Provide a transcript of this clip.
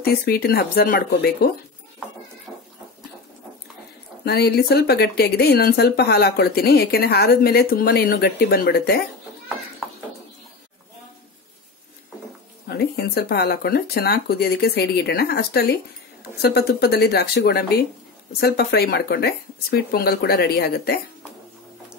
ಸ್ವೀಟನ್ನು observe ಮಾಡ್ಕೋಬೇಕು. ನಾನು ಇಲ್ಲಿ ಸ್ವಲ್ಪ ಗಟ್ಟಿಯಾಗಿದೆ, ಇನ್ನೊಂದು ಸ್ವಲ್ಪ ಹಾಲು ಹಾಕೊಳ್ತೀನಿ. ಯಾಕೆಂದ್ರೆ ಹಾರದ ಮೇಲೆ ತುಂಬಾನೇ ಇನ್ನೂ ಗಟ್ಟಿ ಬಂದ್ಬಿಡುತ್ತೆ. ನೋಡಿ, ಇನ್ನು ಸ್ವಲ್ಪ ಹಾಲು ಹಾಕೊಂಡು ಚೆನ್ನಾಗಿ ಕುದಿಯೋದಕ್ಕೆ ಸೈಡ್ಗೆ ಇಡೋಣ. ಅಷ್ಟರಲ್ಲಿ ಸ್ವಲ್ಪ ತುಪ್ಪದಲ್ಲಿ ದ್ರಾಕ್ಷಿ ಗೋಡಂಬಿ ಸ್ವಲ್ಪ ಫ್ರೈ ಮಾಡ್ಕೊಂಡ್ರೆ ಸ್ವೀಟ್ ಪೊಂಗಲ್ ಕೂಡ ರೆಡಿ ಆಗುತ್ತೆ.